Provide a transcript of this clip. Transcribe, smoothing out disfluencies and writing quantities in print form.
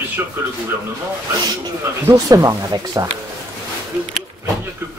Doucement avec ça.